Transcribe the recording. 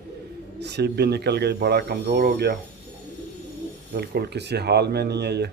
सीप भी निकल गई, बड़ा कमज़ोर हो गया, बिल्कुल किसी हाल में नहीं है ये।